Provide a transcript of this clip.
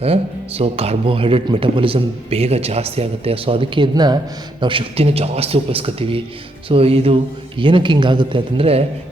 So carbohydrate metabolism ಬೇಗ ಜಾಸ್ತಿ ಆಗುತ್ತೆ. ಸೊ ಅದಕ್ಕೆ ಇದನ್ನ ನಾವು ಶಕ್ತಿನ ಜಾಸ್ತಿ ಉಪಯೋಗಿಸ್ಕೊತೀವಿ. ಸೊ ಇದು ಏನಕ್ಕೆ ಹಿಂಗಾಗುತ್ತೆ ಅಂತಂದರೆ.